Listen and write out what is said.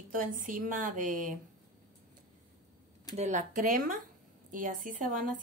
Encima de la crema y así se van haciendo.